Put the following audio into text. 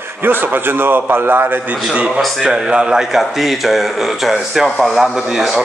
Io sto facendo parlare di cioè, l'IKT, cioè stiamo parlando di